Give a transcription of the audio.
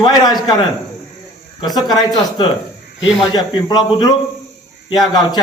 शिवाय राजकारण कसं करायचं असतं हे माझ्या पिंपळा बुद्रुक या गावच्या.